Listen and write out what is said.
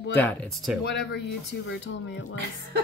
Dad, it's 2. Whatever YouTuber told me it was.